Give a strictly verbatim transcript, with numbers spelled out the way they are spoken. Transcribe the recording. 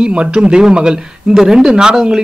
மற்றும் தெய்வமகள் இந்த ரெண்டு நாடகங்களின்.